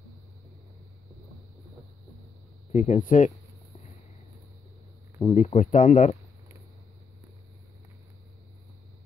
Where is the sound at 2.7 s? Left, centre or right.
Left.